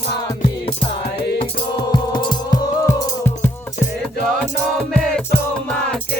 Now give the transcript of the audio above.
আমি পাই গো, সে জনমে তোমাকে।